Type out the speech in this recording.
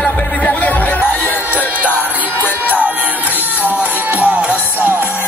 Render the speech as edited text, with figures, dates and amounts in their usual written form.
Ay, esto está rico, está bien rico, rico, abrazo.